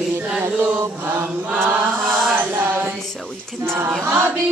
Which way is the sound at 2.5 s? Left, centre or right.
Right.